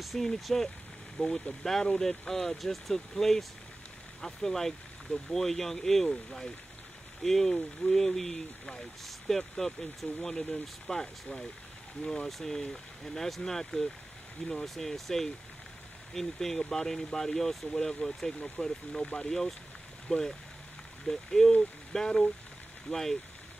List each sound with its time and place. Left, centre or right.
0.0 s speech: centre
1.2 s speech: left
1.6 s speech: centre
12.3 s speech: centre
20.1 s speech: left
21.0 s speech: centre